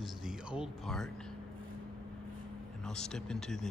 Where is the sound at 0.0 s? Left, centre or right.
Centre.